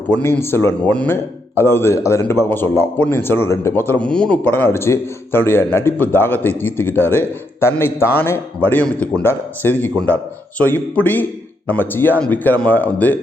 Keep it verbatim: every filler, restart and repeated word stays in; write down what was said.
பொன்னியின் செல்வன் ஒன்று, அதாவது அதை ரெண்டு பாகமாக சொல்லலாம், பொன்னியின் செல்வன் ரெண்டு, மொத்தம் மூணு படம் நடித்து தன்னுடைய நடிப்பு தாகத்தை தீர்த்துக்கிட்டார். தன்னை தானே வடிவமைத்து கொண்டார், செதுக்கி கொண்டார். ஸோ இப்படி நம்ம சியான் விக்ரம வந்து.